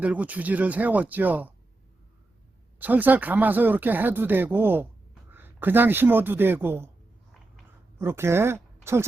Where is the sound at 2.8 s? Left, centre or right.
Centre.